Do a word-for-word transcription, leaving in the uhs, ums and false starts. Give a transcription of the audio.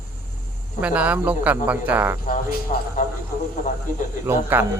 แม่น้ำลงกันบางจาก ลงกัน